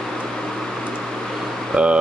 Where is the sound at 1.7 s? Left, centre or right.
Right.